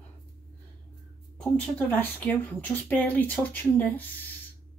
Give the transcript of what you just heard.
Come to the rescue. I'm just barely touching this.